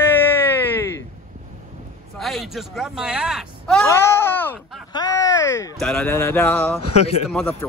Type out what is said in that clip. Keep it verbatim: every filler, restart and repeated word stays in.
Hey! Hey, you just grabbed my ass. Oh! Hey! Da da da da da. It's the mother.